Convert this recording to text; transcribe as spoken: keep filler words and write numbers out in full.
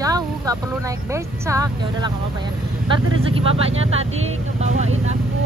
Jauh, nggak perlu naik becak. Ya udahlah, nggak apa-apa ya. Berarti rezeki bapaknya tadi ngebawain aku.